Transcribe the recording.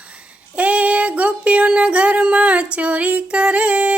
એ ગોપીઓના ઘરમાં ચોરી કરે.